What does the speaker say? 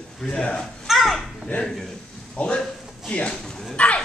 Breathe out. Very good. Hold it. Kia. Good.